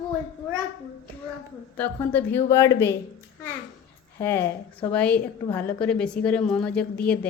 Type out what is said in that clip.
ফুল, পুরা ফুল, পুরা ফুল। তখন তো ভিউ বাড়বে। হ্যাঁ। হ্যাঁ, সবাই একটু ভালো করে বেশি করে মনোযোগ দিয়ে।